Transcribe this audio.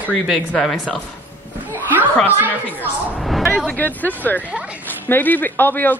Three bigs by myself. Crossing our fingers. That is a good sister. Maybe I'll be okay.